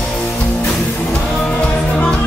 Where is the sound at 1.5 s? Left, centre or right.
Centre.